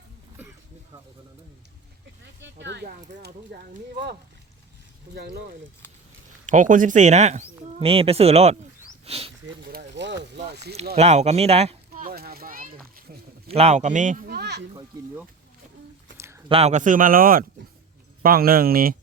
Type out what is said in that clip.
เอาทุกอย่างไป เอาทุกอย่าง มีบ่ ทุกอย่างน้อยนี่ 6 คูณ 14 นะ มี ไปซื้อโลด กินบ่ได้บ่ 110 เหล้าก็มีได้ 105 บาทเลย เหล้าก็มี ข้อยกินอยู่ เหล้าก็ซื้อมาโลด ป้องหนึ่งนี่